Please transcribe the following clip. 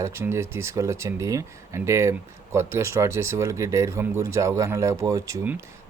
Selection చేసి తీసుకెళ్ళొచ్చండి. అంటే కొత్తగా స్టార్ట్ చేసే వాళ్ళకి డైరీ ఫామ్ గురించి అవగాహన లేకపోవచ్చు.